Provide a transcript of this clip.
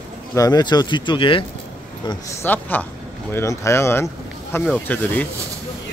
그 다음에 저 뒤쪽에 사파 뭐 이런 다양한 판매 업체들이.